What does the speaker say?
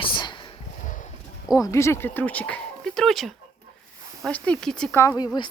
О, біжить Петручик. Петручо. Бачите, який цікавий.